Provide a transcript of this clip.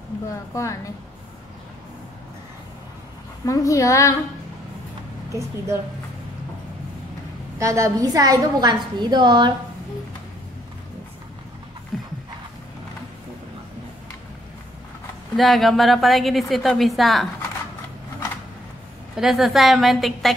Kok aneh. Menghilang. Kayak spidol. Kagak bisa, itu bukan spidol. Udah, gambar apa lagi di situ bisa? Udah selesai main tik-tak.